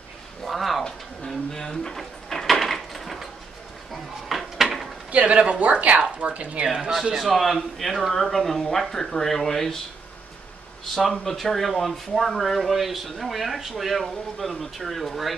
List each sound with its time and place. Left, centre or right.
0.5 s speech: centre
0.8 s speech: centre
2.0 s a sound: centre
5.1 s speech: right
6.8 s speech: centre
11.0 s speech: centre